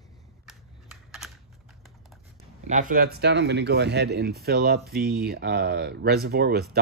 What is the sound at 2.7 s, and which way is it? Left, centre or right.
Speech, right.